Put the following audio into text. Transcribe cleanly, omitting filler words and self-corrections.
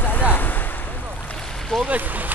Koga.